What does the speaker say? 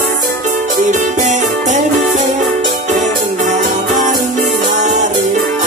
Tempe, tempe,